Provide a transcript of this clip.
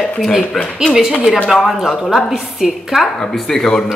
Quindi sempre. Invece ieri abbiamo mangiato la bistecca. La bistecca con